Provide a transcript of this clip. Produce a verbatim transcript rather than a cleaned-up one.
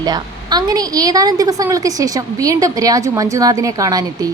അങ്ങനെ ഏതാനും ദിവസങ്ങൾക്ക് ശേഷം വീണ്ടും രാജു മഞ്ജുനാഥിനെ കാണാനെത്തി.